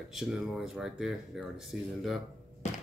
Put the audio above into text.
Chitlin loins right there. They're already seasoned up.